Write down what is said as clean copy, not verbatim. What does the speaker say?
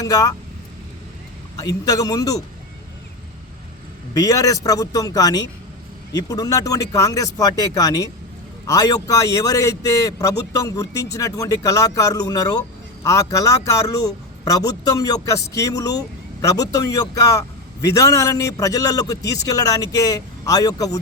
ఇంతకుముందు బీఆర్ఎస్ ప్రభుత్వం కానీ, ఇప్పుడున్నటువంటి కాంగ్రెస్ పార్టీ కానీ, ఆ యొక్క ఎవరైతే ప్రభుత్వం గుర్తించినటువంటి కళాకారులు ఉన్నారో ఆ కళాకారులు ప్రభుత్వం యొక్క స్కీములు, ప్రభుత్వం యొక్క విధానాలన్నీ ప్రజలలోకి తీసుకెళ్ళడానికే ఆ యొక్క.